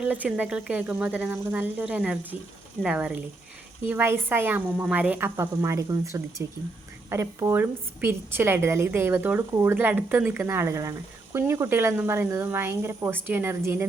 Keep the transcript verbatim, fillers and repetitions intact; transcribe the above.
ഉള്ള ചിന്തകൾ കേൾക്കുമ്പോൾ തന്നെ നമുക്ക് നല്ലൊരു എനർജി ഉണ്ടാവാറില്ലേ? ഈ വയസ്സായ അമ്മൂമ്മമാരെ അപ്പാപ്പന്മാരെയൊക്കെ ഒന്ന് ശ്രദ്ധിച്ചു നോക്കി. അവരെപ്പോഴും സ്പിരിച്വലായിട്ട് അല്ലെങ്കിൽ ദൈവത്തോട് കൂടുതൽ അടുത്ത് നിൽക്കുന്ന ആളുകളാണ്. കുഞ്ഞു കുട്ടികളെന്നും പറയുന്നത് ഭയങ്കര പോസിറ്റീവ് എനർജീന്റെ.